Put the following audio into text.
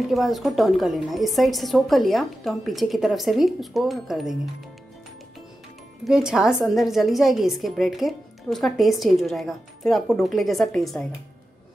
के बाद उसको टर्न कर लेना है। इस साइड से सोक कर लिया तो हम पीछे की तरफ से भी उसको कर देंगे, क्योंकि छाछ अंदर चली जाएगी इसके ब्रेड के, तो उसका टेस्ट चेंज हो जाएगा, फिर आपको ढोकले जैसा टेस्ट आएगा।